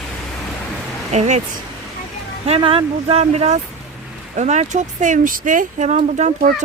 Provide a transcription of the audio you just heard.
Evet. Hemen buradan biraz Ömer çok sevmişti. Hemen buradan portakal.